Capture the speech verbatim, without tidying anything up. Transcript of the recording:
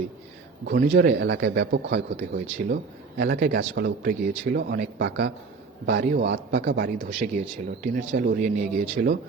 ঘূর্ণিঝড়ে এলাকায় ব্যাপক ক্ষয়ক্ষতি হয়েছিল। এলাকায় গাছপালা উপড়ে গিয়েছিল, অনেক পাকা বাড়ি ও আধপাকা বাড়ি ধসে গিয়েছিল, টিনের চাল উড়িয়ে নিয়ে গিয়েছিল।